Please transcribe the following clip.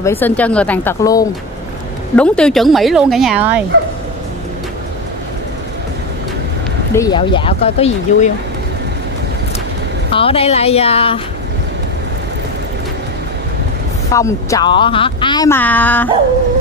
Vệ sinh cho người tàn tật luôn. Đúng tiêu chuẩn Mỹ luôn cả nhà ơi. Đi dạo dạo coi có gì vui không. Ở đây là phòng trọ hả? Ai mà.